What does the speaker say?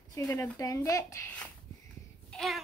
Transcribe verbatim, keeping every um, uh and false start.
So you're gonna bend it and